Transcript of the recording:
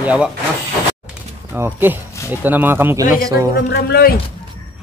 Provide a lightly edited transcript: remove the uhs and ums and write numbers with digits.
Yawa, no? Okay, ito na mga kamungkil, no? So,